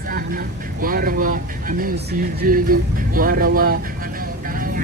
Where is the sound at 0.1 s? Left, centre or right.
Right.